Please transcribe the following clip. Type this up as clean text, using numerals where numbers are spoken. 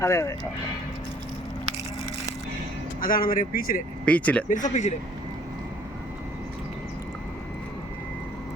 അതെ അതെ, അതാണ് മറ്റേ പീച്ചില്. പീച്ചിൽ. മിൽസ പീച്ചില്.